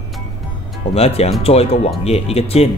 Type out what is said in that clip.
我们要怎样做一个网页，一个简